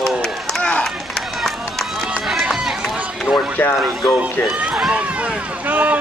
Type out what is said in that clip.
North County goal kick.